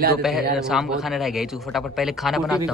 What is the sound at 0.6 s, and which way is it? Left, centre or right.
Speech, centre.